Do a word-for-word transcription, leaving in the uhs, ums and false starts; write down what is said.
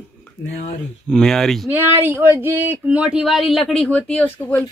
Marry. Marry. Marry. और ये एक मोटी वाली लकड़ी होती है उसको बोलते।